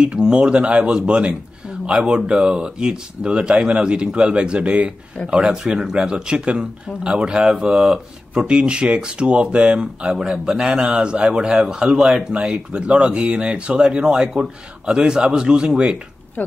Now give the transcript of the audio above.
Eat more than I was burning. I would eat, there was a time when I was eating 12 eggs a day. I would have 300 grams of chicken. I would have protein shakes, 2 of them. I would have bananas. I would have halwa at night with a lot of ghee in it so that, you know, I could, otherwise I was losing weight.